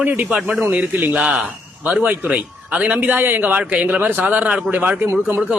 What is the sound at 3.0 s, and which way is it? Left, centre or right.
A man's voice, right.